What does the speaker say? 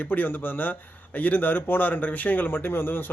எப்படி வந்து பார்த்தீங்கன்னா இருந்தார் போனார்ன்ற விஷயங்கள் மட்டுமே வந்து.